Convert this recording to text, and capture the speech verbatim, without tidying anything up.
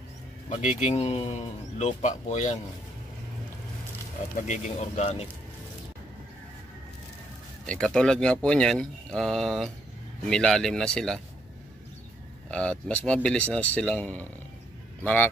Magiging lupa po yan at magiging organic. Eh, katulad nga po niyan, uh, umilalim na sila at mas mabilis na silang makaka